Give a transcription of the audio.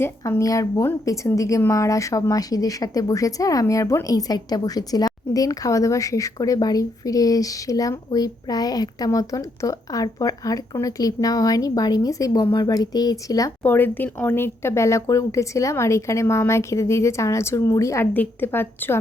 আমি আর বোন পেছন দিকে মারা সব মাসিদের সাথে বসেছে, আর আমি আর বোন এই সাইডটা বসেছিলাম। দেন খাওয়া দাওয়া শেষ করে বাড়ি ফিরে এসেছিলাম ওই প্রায় একটা মতন। তো তারপর আর কোনো ক্লিপ নেওয়া হয়নি, বাড়ি মিস এই বম্মার বাড়িতেই ছিলাম। পরের দিন অনেকটা বেলা করে উঠেছিলাম, আর এখানে মা আমায় খেতে দিয়েছে চানাচুর মুড়ি। আর দেখতে পাচ্ছ।